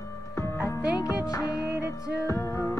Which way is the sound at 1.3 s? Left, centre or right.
Left.